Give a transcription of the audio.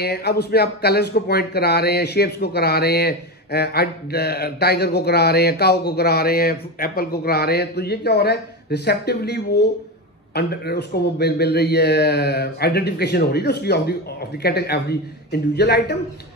हैं। अब उसमें आप कलर्स को पॉइंट करा रहे हैं, शेप्स को करा रहे हैं, टाइगर को करा रहे हैं, काउ को करा रहे हैं, एप्पल को करा रहे हैं, तो ये क्या हो रहा है, रिसेप्टिवली वो उसको वो मिल रही है, आइडेंटिफिकेशन हो रही है उसकी of the individual item।